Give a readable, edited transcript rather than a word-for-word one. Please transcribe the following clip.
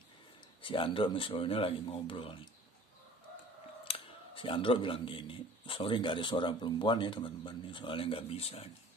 Si Andro sama si Rowena lagi ngobrol nih. Si Andro bilang gini, sorry nggak ada suara perempuan ya teman-teman nih, soalnya nggak bisa nih.